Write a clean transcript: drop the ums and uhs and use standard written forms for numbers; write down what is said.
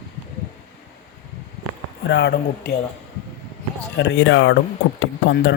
ഒരാടും കുട്ടിയതാ, ചെറിയൊരാടും കുട്ടി. 12.